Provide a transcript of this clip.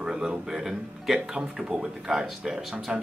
For a little bit and get comfortable with the guys there. Sometimes